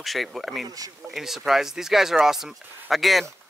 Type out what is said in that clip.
Shape. I mean, any surprises? These guys are awesome. Again,